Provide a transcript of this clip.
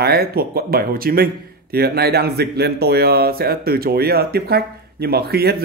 Thuộc quận 7 Hồ Chí Minh. Thì hiện nay đang dịch nên tôi sẽ từ chối tiếp khách, nhưng mà khi hết.